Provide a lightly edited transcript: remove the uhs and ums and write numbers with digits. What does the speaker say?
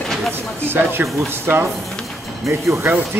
It's such a good stuff, make you healthy.